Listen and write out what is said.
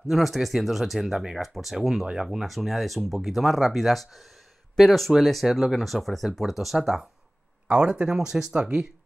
De unos 380 megas por segundo. Hay algunas unidades un poquito más rápidas, pero suele ser lo que nos ofrece el puerto SATA. Ahora tenemos esto aquí.